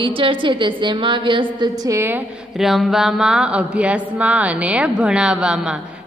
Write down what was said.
Teacher છે તે શેમાં વ્યસ્ત છે? રમવામાં, અભ્યાસમાં અને ભણાવવામાં.